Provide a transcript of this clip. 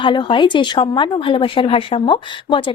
ভালো হয় যে সম্মান ও ভালোবাসার ভারসাম্য বজায়।